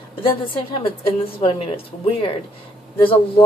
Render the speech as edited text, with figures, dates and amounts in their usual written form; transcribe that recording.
But then at the same time, and this is what I mean, it's weird. There's a